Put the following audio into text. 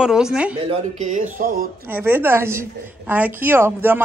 Horroroso, né? Melhor do que esse, só outro. É verdade. Aí aqui, ó, deu uma